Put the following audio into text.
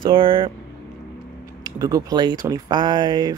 Store, Google Play 25.